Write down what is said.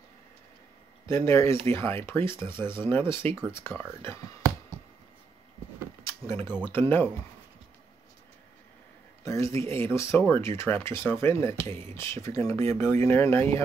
Then there is the High Priestess as another secrets card. I'm going to go with the no. There's the Eight of Swords. You trapped yourself in that cage. If you're going to be a billionaire, now you have